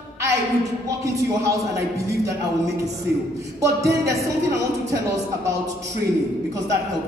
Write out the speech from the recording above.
I would walk into your house and I believe that I will make a sale. But then there's something I want to tell us about training, because that helped.